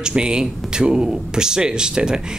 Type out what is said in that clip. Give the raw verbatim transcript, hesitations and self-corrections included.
Me to persist.